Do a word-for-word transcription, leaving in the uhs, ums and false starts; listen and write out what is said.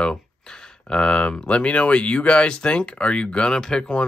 Um, let me know what you guys think. Are you gonna pick one